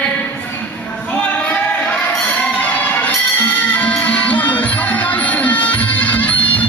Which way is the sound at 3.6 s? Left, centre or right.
Centre.